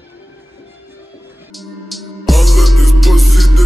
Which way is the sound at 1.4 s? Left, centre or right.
Centre.